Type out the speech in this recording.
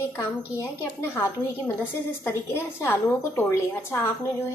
एक काम किया है कि अपने हाथों ही की मदद से इस तरीके से आलूओं को तोड़ लिया। अच्छा, आपने जो है।